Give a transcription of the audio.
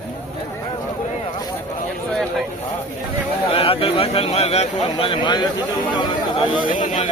આગળ પાછળ માલ રાખવો, મારે માલ નથી.